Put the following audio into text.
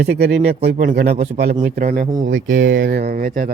જેથી કરીને કોઈ પણ ઘણા પશુપાલક મિત્રોને શું હોય કે વેચાતા.